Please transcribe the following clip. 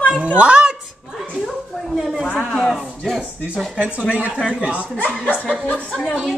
What? Did you bring them as a gift? Yes, these are Pennsylvania turkeys. Do you often see these turkeys? No, we